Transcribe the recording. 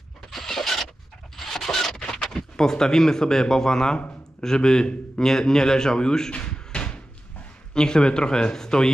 Postawimy sobie bałwana, żeby nie leżał już. Niech sobie trochę stoi.